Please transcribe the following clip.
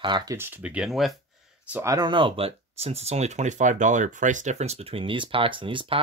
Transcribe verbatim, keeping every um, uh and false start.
package to begin with. So I don't know, but since it's only twenty-five dollar price difference between these packs and these packs,